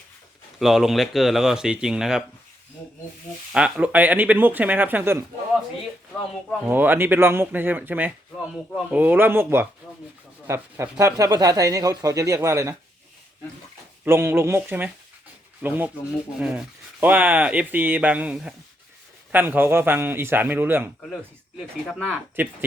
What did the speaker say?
รอลงแลกเกอร์แล้วก็สีจริงนะครับ มุกมุกมุก อ่ะไออันนี้เป็นมุกใช่ไหมครับช่างต้น ล่อสีล่อมุกล่อมุก โอ้อันนี้เป็นรองมุกนะใช่ไหม ล่อมุกล่อมุก โอ้รองมุกบ่ ล่อมุกครับ ครับครับถ้าภาษาไทยนี่เขาจะเรียกว่าอะไรนะลงมุกใช่ไหมลงมุก ลงมุกลงมุก เออเพราะว่า FC บางท่านเขาก็ฟังอีสานไม่รู้เรื่อง ก็เลือกสีทับหน้า ทิป